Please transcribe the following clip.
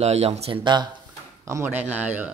Là dòng Center có model là.